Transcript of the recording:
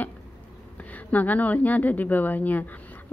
Maka nulisnya ada di bawahnya.